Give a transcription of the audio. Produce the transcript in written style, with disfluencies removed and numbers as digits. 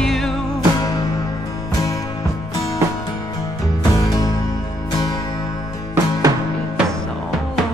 You. It's all.